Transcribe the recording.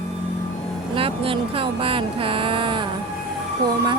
รับเงินเข้าบ้านค่ะ โทรมา